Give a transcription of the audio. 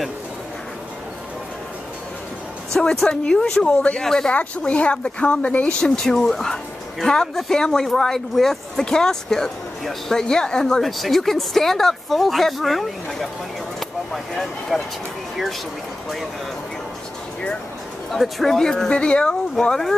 So it's unusual that you would actually have the combination to have the family ride with the casket. Yes. But yeah, and you can stand up full headroom. I got plenty of room above my head. We've got a TV here so we can play the funerals here. The tribute video, water.